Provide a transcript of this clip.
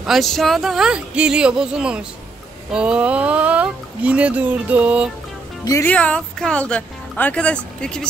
Aşağıda ha geliyor, bozulmamış. Hop, yine durdu. Geliyor, az kaldı. Arkadaş peki bir